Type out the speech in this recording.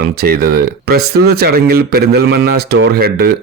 ചെയ്തത്. പ്രസ്തുത ചടങ്ങിൽ പെരിന്തൽമണ്ണ സ്റ്റോർ ഹെഡ്.